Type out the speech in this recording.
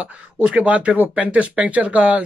उसके बाद फिर वो 35 पंक्चर का।